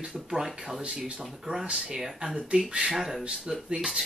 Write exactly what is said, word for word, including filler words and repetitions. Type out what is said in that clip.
To the bright colours used on the grass here and the deep shadows that these two.